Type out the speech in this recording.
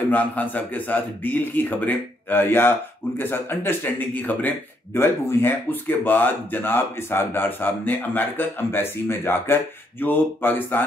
इमरान खान साहब के साथ डील की खबरें या उनके साथ अंडरस्टैंडिंग की खबरें डेवलप हुई हैं, उसके बाद जनाब इसहाक डार साहब ने अमेरिकन एम्बेसी में जाकर जो पाकिस्तान।